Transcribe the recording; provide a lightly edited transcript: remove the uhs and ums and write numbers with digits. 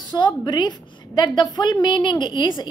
So brief that the full meaning is